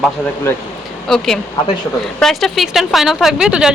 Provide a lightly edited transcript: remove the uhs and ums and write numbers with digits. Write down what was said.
বাসা দেখলে কি। ওকে, 2800 টাকা। প্রাইসটা fixed and final থাকবে। তো যার